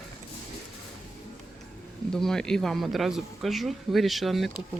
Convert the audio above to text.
Думаю, і вам одразу покажу. Вирішила не купувати.